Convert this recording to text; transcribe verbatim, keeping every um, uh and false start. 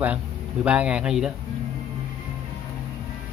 Bạn, mười ba ngàn hay gì đó.